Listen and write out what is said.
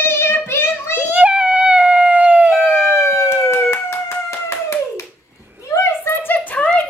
Your Bentley! Yay! You are such a target!